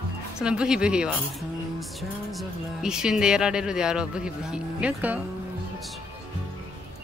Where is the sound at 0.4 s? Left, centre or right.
Centre.